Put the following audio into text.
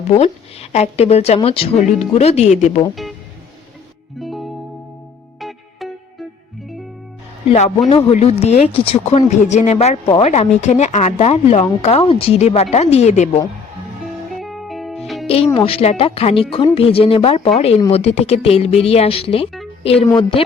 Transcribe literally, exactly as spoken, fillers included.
লবণ, এক টেবিল চামচ হলুদ গুঁড়ো দিয়ে দেব। লবণ ও হলুদ দিয়ে কিছুক্ষণ ভেজে নেবার পর আমি এখানে আদা, লঙ্কা ও জিরে বাটা দিয়ে দেব। এই মশলাটা খানিকক্ষণ ভেজে নেবার পর এর মধ্যে থেকে তেল বেরিয়ে আসলে এর মধ্যে।